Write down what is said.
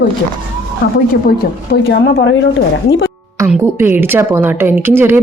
പോയിക്കോ, ആ പോയിക്കോ പോയിക്കോ പോയിക്കോ, അമ്മ പുറകിലോട്ട് വരാം. നീ അങ്കു പേടിച്ചാ പോന്നാട്ടോ. എനിക്കും ചെറിയ.